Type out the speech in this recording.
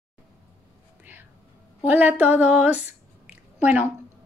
Hola a todos. Bueno,